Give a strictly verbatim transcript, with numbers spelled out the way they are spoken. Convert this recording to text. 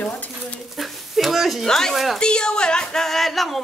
我 T V， T V 是来，第二位，来来来，让我。